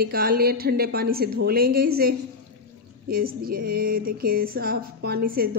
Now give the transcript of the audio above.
निकाल लिए, ठंडे पानी से धो लेंगे इसे। ये देखिए साफ पानी से।